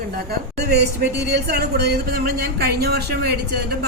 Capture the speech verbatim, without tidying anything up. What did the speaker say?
ഉണ്ടാക്കാം. ഇത് waste materials ആണ് കൂടുതൽ. ഇതിപ്പോൾ നമ്മൾ ഞാൻ കഴിഞ്ഞ വർഷം മേടിച്ചതിന്റെ.